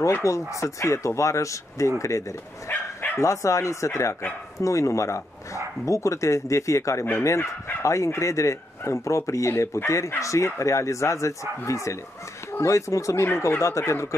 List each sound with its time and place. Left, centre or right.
0.2 s speech: left
2.7 s bow-wow: left
3.2 s speech: left